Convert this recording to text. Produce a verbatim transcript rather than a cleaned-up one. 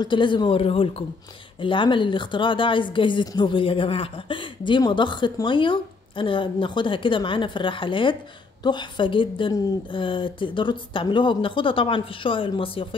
قلت لازم اوريه لكم. اللي عمل الاختراع ده عايز جايزة نوبل يا جماعة. دي مضخة مية أنا بناخدها كده معانا في الرحلات، تحفة جدا، آه، تقدروا تستعملوها، وبناخدها طبعا في الشقق المصيفية.